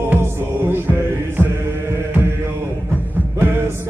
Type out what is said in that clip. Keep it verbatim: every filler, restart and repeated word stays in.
Žveizėjo.